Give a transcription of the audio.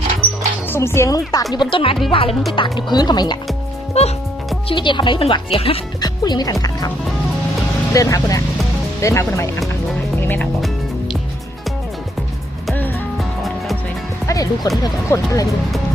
สุ่มเสียงมึงตากอยู่บนต้นไม้ไม่ว่าอะไรมึงไปตากอยู่พื้นทำไมเนี่ย โอ้ชีวิตจะทำอะไรให้มันหวาดเสียวนะพูดยังไม่ทันขาดคำ เดินหาคนนะ เดินหาคนทำไมอ่ะดูอันนี้แม่ถามบอก เออขอให้ฟังสวยนะอ่ะเดี๋ยวดูขนเธอก่อนขนอะไรไม่รู้